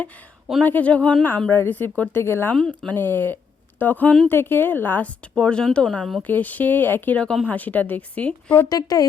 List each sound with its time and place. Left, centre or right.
0.6 s speech: left
5.3 s speech: centre
6.2 s speech: left
8.7 s speech: left